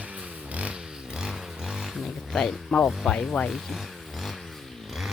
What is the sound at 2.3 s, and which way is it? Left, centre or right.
Speech, centre.